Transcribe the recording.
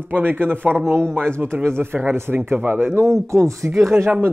Polémica na Fórmula 1, mais uma outra vez a Ferrari a ser encavada. Não consigo arranjar